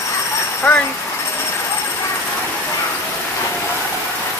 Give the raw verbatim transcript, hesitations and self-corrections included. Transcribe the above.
Turn.